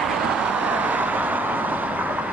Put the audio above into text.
(no speech)